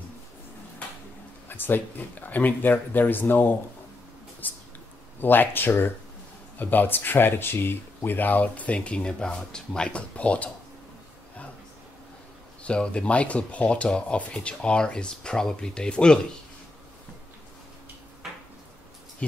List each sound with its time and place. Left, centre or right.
1.5 s speech: left
4.4 s mouse: left
5.2 s speech: left
12.6 s speech: centre